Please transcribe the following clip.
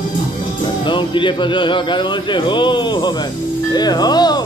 Não queria fazer a jogada, mas errou, Roberto. Errou!